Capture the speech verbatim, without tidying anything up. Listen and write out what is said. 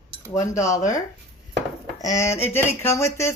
One dollar. And it didn't come with this.